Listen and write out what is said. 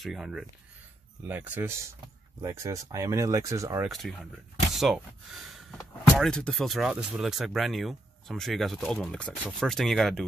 300. Lexus. I am in a Lexus RX 300. So, I already took the filter out. This is what it looks like brand new. So I'm gonna show you guys what the old one looks like. So first thing you gotta do